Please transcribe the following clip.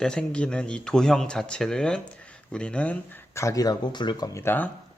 때 생기는 이 도형 자체를 우리는 각이라고 부를 겁니다.